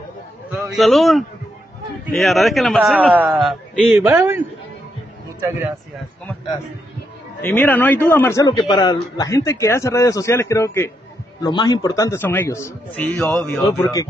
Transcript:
¿Todo bien? Salud. Y agradezco a Marcelo. Y vaya, vaya. Muchas gracias. ¿Cómo estás? Y mira, no hay duda, Marcelo, que para la gente que hace redes sociales creo que lo más importante son ellos. Sí, obvio, obvio. Porque